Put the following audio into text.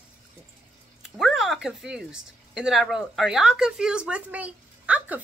We're all confused. And then I wrote, are y'all confused with me? I'm confused.